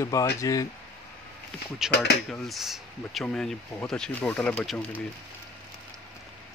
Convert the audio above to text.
बाद ये कुछ आर्टिकल्स बच्चों में, ये बहुत अच्छी बोतल है बच्चों के लिए।